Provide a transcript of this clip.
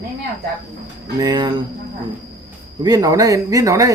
ในแมวจับ แม่น วินเอาใน